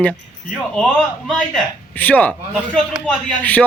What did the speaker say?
Йо, о, вона йде. Все. На що роботи я не Все.